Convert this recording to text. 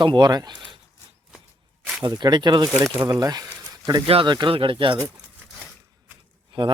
தான் போகிறேன். அது கிடைக்கிறது கிடைக்கிறதில்ல, கிடைக்காத இருக்கிறது கிடைக்காது.